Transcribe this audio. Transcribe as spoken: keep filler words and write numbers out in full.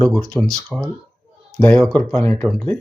గుర్తుంచుకోవాలి. దైవకృప అనేటువంటిది.